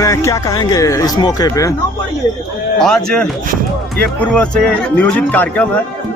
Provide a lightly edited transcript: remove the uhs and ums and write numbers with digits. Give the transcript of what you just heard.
क्या कहेंगे इस मौके पे? आज ये पूर्व से नियोजित कार्यक्रम है।